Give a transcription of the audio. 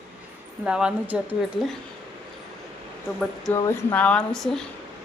લાવવાનું જ હતું એટલે. તો બધું હવે નાવાનું છે.